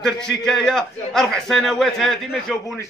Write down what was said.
درت شكاية 4 سنوات هذه ما جاوبونيش.